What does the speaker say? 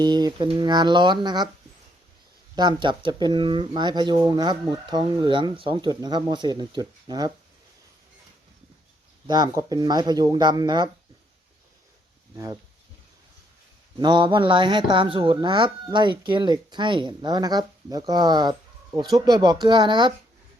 เป็นงานร้อนนะครับ ด้ามจับจะเป็นไม้พะยูงนะครับ หมุดทองเหลือง2จุดนะครับ โมเสส1จุดนะครับ ด้ามก็เป็นไม้พะยูงดำนะครับ นอม่อนลายให้ตามสูตรนะครับ ไล่เกณฑ์เหล็กให้แล้วนะครับ แล้วก็อบซุปด้วยบ่อเกลือนะครับ